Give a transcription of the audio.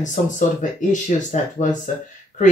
Some sort of issues that was created.